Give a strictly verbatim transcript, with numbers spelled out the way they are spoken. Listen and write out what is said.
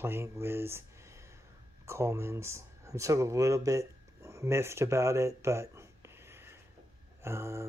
Complaint with Coleman's. I'm still a little bit miffed about it, but um,